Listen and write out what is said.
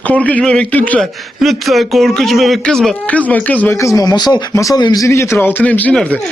Korkunç bebek lütfen. Lütfen korkunç bebek kızma. Kızma kızma kızma. Masal, Masal emziğini getir. Altın emziği nerede?